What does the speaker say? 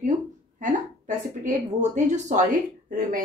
क्यों, है ना? प्रेसिपिटेट वो होते हैं जो सॉलिड रिमेन।